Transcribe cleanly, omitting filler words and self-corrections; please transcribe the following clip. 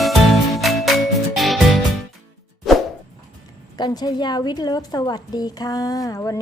กัญชยาวิทเลิฟสวัสดีค่ะวัน